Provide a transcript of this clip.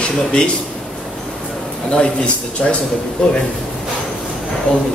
Base. And now if it's the choice of the people, then all means.